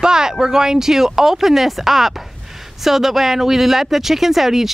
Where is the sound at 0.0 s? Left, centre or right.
Centre.